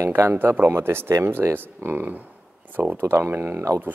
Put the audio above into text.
Encanta, però al mateix temps sou totalment.